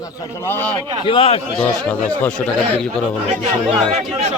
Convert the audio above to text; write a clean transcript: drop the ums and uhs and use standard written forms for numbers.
10,600 টাকা বিক্রি করা হলো। বিশাল বড় মাছটি।